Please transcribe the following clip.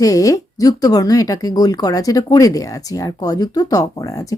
যুক্তবর্ণ, এটাকে গোল করা আছে, এটা করে দেয়া আছে, আর ক যুক্ত ত করা আছে।